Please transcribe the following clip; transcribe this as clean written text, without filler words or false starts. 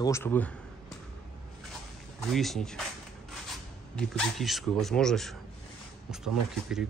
Того, чтобы выяснить гипотетическую возможность установки